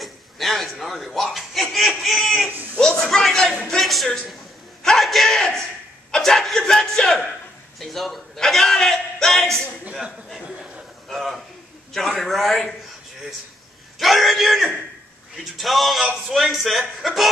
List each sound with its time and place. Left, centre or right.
0.0 s chuckle: centre
2.5 s a man's voice: right
3.0 s a man's voice: centre
7.8 s a man's voice: centre
11.1 s a man's voice: centre
13.9 s a man's voice: centre